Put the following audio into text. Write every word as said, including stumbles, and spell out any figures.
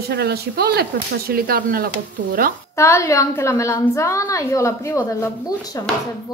Cuocere la cipolla e per facilitarne la cottura. Taglio anche la melanzana, io la privo della buccia, ma se